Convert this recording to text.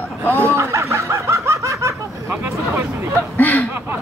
방금 스포했으니까.